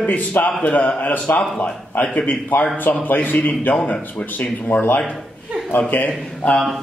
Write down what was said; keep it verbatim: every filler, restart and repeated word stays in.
Be stopped at a, at a stoplight. I could be parked someplace eating donuts, which seems more likely. Okay? Um,